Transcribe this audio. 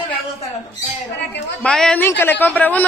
Vaya, Nin, que le compre uno.